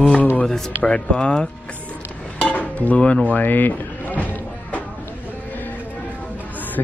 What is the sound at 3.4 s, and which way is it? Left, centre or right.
Music, left.